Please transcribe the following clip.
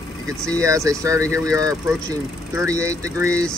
You can see as I started here, we are approaching 38 degrees.